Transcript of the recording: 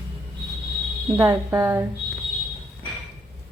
Diaper.